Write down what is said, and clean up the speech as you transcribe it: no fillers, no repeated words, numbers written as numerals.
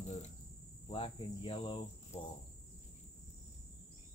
The black and yellow ball.